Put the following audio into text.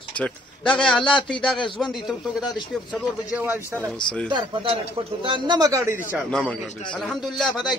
ټیک. دغه حالات دی، دغه ژوند دی. تر څو دا د شپې په 4 بجې واویشتله، در په در پټ، دا نه مګاډی دی چا. نه مګاډی. الحمدلله په دا.